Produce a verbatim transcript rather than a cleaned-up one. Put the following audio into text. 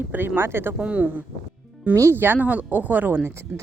Приймати допомогу. Мій янгол-охоронець.